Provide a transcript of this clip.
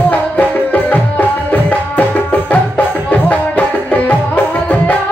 (no speech)